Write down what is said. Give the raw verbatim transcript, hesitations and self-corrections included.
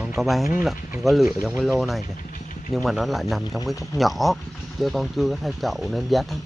Con có bán đó, con có lựa trong cái lô này nè, nhưng mà nó lại nằm trong cái cốc nhỏ chứ con chưa có thay chậu nên giá thấp.